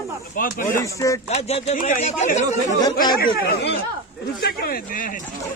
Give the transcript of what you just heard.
बहुत बढ़िया। इधर का देख रहा। रुकता क्यों है?